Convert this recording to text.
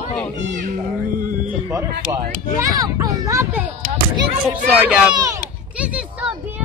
It's a butterfly. Wow, I love it. Oh, sorry, Gavin. This is so beautiful.